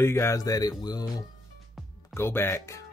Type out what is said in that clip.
You guys that it will go back.